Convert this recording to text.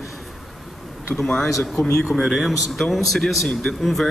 Tudo mais, comi, comeremos. Então seria assim, um verbo.